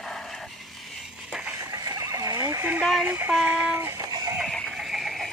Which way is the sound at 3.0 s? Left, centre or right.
Right.